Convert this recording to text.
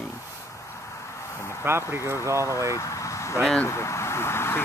And the property goes all the way right to the, you can see.